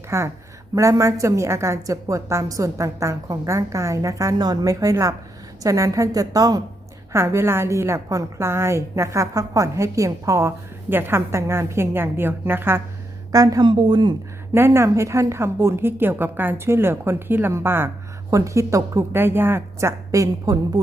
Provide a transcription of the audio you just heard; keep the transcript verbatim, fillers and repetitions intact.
ค่ะ และมักจะมีอาการเจ็บปวดตามส่วนต่างๆ ของร่างกายนะคะ นอนไม่ค่อยหลับ ฉะนั้นท่านจะต้องหาเวลารีแลกซ์ผ่อนคลายนะคะ พักผ่อนให้เพียงพอ อย่าทำแต่งานเพียงอย่างเดียวนะคะ การทำบุญแนะนำให้ท่านทำบุญที่เกี่ยวกับการช่วยเหลือคนที่ลำบาก คนที่ตกทุกข์ได้ยากจะเป็นผลบุญ